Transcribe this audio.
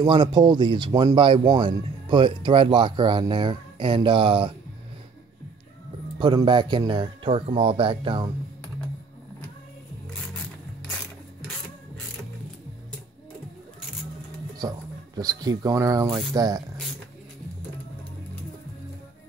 You want to pull these one by one, put threadlocker on there, and put them back in there, torque them all back down. So just keep going around like that.